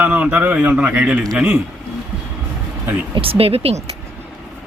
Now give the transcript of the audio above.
అంటారు, ఏమంటారు, నాకు ఐడియా లేదు కానీ అది. It's baby pink.